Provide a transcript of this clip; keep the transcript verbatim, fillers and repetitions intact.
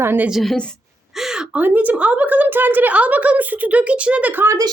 Anneciğim. Anneciğim al bakalım tencereyi, al bakalım sütü dök içine de kardeş.